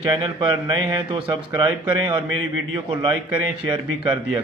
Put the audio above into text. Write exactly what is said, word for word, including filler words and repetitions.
Channel पर नए हैं तो सब्सक्राइब करें और मेरी वीडियो को लाइक करें, शेयर भी कर दिया।